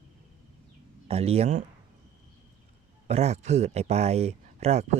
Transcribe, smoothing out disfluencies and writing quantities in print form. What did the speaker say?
เลี้ยง รากพืชไอปลายรากพืช